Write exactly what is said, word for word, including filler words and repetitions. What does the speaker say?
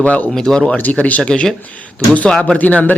એવા ઉમેદવારો અરજી કરી શકે છે. તો દોસ્તો, આ ભરતીના અંદર.